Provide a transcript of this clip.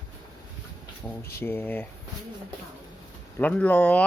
โอเค ร้อนๆ